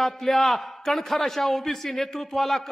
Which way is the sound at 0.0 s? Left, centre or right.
Centre.